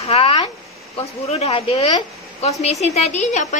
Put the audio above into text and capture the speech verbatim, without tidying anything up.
Bahan, kos buruh dah ada. Kos mesin tadi.